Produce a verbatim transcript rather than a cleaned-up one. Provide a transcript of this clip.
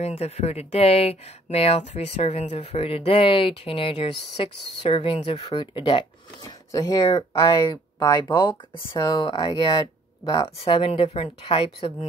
Of fruit a day, male three servings of fruit a day, teenagers six servings of fruit a day. So here I buy bulk, so I get about seven different types of